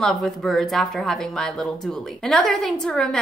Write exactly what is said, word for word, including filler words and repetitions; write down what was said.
Love with birds after having my little dually. Another thing to remember